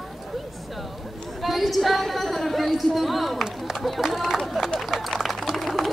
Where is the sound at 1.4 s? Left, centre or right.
Centre.